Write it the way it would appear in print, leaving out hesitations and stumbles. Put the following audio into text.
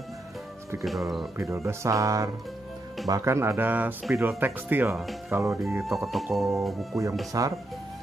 Spidol besar, bahkan ada spidol tekstil kalau di toko-toko buku yang besar.